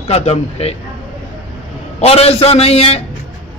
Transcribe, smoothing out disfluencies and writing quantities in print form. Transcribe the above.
का दम है। और ऐसा नहीं है।